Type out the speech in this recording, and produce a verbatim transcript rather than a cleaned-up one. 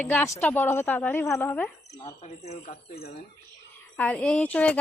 গাছটা বড় হবে তাড়াতাড়ি, ভালো হবে। নার্সারিতেও গাছ পেয়ে যাবেন। আর এই এঁচোড়ের।